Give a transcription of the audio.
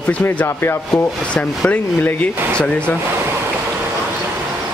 Office में, जहाँ पे आपको सैम्पलिंग मिलेगी। चलिए सर।